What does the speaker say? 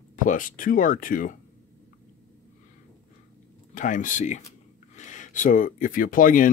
plus 2R2 times C. So if you plug in